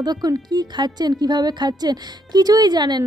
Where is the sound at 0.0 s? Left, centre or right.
Right.